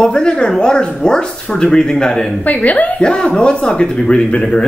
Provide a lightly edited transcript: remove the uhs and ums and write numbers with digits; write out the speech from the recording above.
Well, vinegar and water's worse for breathing that in. Wait, really? Yeah, no, it's not good to be breathing vinegar